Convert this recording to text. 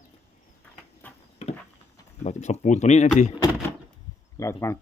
เราจะผสมปูนตัวนี้นะพี่ เราทำการ